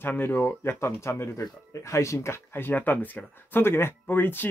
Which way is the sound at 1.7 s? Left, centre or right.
Left.